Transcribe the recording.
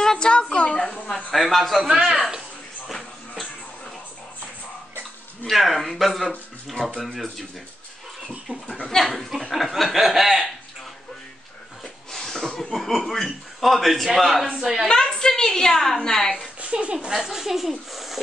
Oko. Ej, Max, odsuń się. Nie, bez. No, ten jest dziwny. Uj, odejdź, Max. Maksymilianek!